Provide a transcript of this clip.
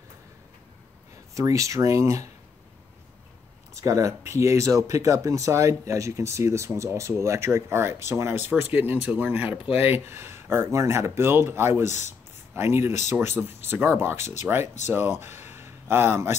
3-string. It's got a piezo pickup inside. As you can see, this one's also electric. All right, so when I was first getting into learning how to play or learning how to build, I needed a source of cigar boxes, right? So I